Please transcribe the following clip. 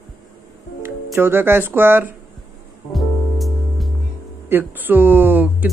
14 का स्क्वायर 100।